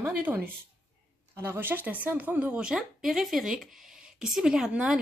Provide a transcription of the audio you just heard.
Du tonus. À la recherche d'un syndrome neurogène périphérique qui cible.